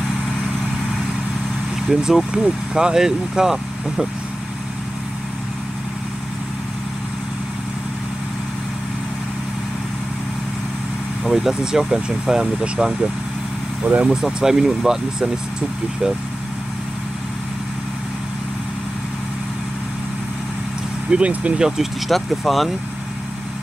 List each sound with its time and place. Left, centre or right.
1.9 s speech: centre
11.2 s speech: centre; by 14.1 s right
14.2 s speech: centre
21.1 s speech: right
21.5 s speech: centre